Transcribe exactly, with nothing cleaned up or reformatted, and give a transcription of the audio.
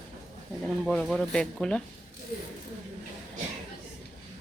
যেমন বড় বড় ব্যাগগুলো।